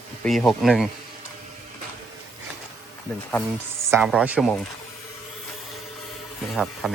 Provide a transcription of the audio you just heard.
ปี61 1,300 ชั่วโมง นี่ครับคัน